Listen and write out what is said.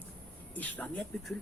İslamiyet bir